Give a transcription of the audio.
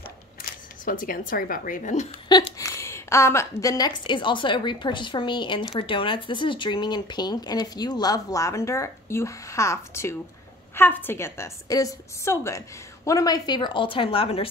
So once again, sorry about Raven. The next is also a repurchase for me in her donuts. This is Dreaming in Pink, and if you love lavender, you have to get this. It is so good. One of my favorite all-time lavender.